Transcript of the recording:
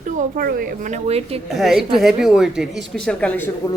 একটু ওভার মানে ওয়েট একটু। হ্যাঁ, একটু হেভি ওয়েটের স্পেশাল কালেকশনগুলো।